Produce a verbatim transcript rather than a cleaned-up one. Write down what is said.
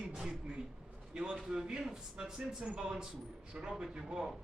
Тендітний. І от він над цим цим балансує, що робить його.